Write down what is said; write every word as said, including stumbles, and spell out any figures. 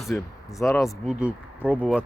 Друзі, зараз буду пробувати.